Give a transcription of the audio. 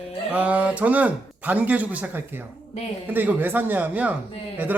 아, 저는 반 개 주고 시작할게요. 네. 근데 이걸 왜 샀냐면 네. 애들.